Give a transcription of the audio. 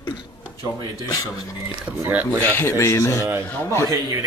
Do you want me to do something? And you can Hit me in here. No, I'm not hitting you in.